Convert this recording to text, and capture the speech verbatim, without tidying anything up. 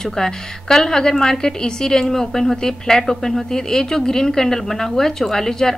चुका है। कल अगर मार्केट इसी रेंज में ओपन होती है, फ्लैट ओपन होती है, ये जो ग्रीन कैंडल बना हुआ है चौवालीस हजार।